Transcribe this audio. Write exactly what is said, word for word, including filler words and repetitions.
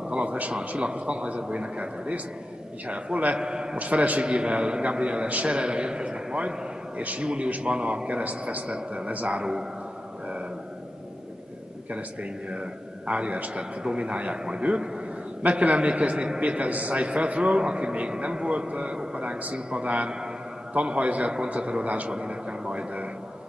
Dal az Esán a Csillaghoz Tannhäuserből énekelt egy részt, Michael Volle, most feleségével, Gabriele Schererrel érkeznek majd, és júniusban a Keresztfestet lezáró keresztény áriaestet dominálják majd ők. Meg kell emlékezni Péter Seifertről, aki még nem volt operánk színpadán, Tannhäuser koncertelőadásban énekel majd.